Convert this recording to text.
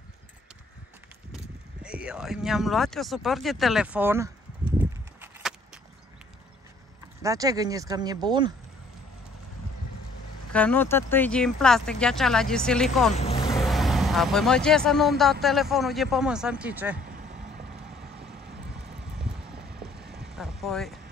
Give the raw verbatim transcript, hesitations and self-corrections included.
Ioi, mi-am luat eu suport de telefon. Dar ce gândiți că mi-e bun? Că nu tot e din plastic, de acela de silicon. Apoi mă, ce să nu-mi dau telefonul de pământ să-mi cice. Apoi.